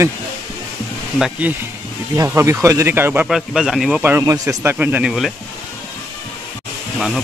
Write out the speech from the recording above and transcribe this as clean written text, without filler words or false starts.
বাকী ইতিহাসৰ বিষয়ে যদি কাৰোবাৰ পৰা কিবা জানিব পাৰোঁ, মই চেষ্টা কৰিম জানিবলৈ। মানুহ।